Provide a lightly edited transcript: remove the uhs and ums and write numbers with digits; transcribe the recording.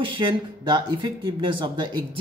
Question the effectiveness of the